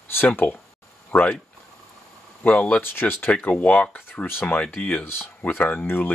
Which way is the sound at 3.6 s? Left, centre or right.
Left.